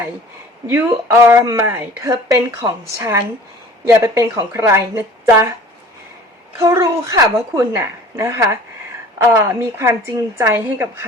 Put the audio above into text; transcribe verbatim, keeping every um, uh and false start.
You are mine เธอเป็นของฉัน อย่าไปเป็นของใครนะจ๊ะ เขารู้ค่ะว่าคุณน่ะนะคะเอ่อมีความจริงใจให้กับเขา